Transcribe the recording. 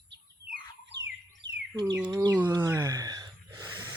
โอ้ย